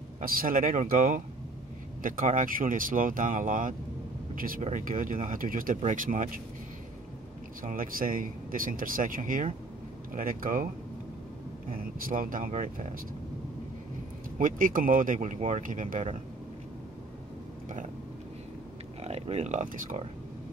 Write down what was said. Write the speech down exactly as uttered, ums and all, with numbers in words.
Accelerator go, the car actually slowed down a lot, which is very good. You don't have to use the brakes much. So let's say this intersection here, let it go and slow down very fast. With eco mode, they will work even better. But I really love this car.